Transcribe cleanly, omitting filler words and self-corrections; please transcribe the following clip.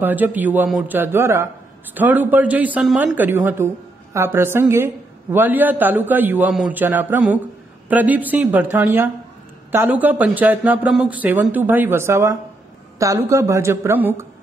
ભાજપ યુવા મોરચા દ્વારા સ્થળ ઉપર જઈ સન્માન કર્યું હતું. આ પ્રસંગે વાલિયા તાલુકા યુવા મોરચાના પ્રમુખ પ્રદીપસિંહ ભરથાણિયા, તાલુકા પંચાયતના પ્રમુખ સેવંતુભાઈ વસાવા, તાલુકા ભાજપ પ્રમુખ.